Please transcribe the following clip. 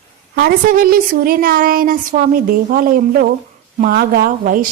అరసవెల్లి సూర్యనారాయణ స్వామి దేవాలయంలో మాఘ,